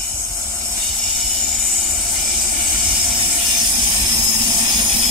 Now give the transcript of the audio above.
(no speech)